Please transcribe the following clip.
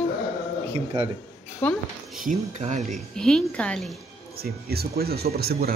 Khinkali. Como? Khinkali. Khinkali. Sim, isso coisa só para segurar.